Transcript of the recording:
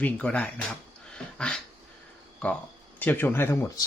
วิ่งก็ได้นะครับ อ่ะ ก็เทียบชนให้ทั้งหมด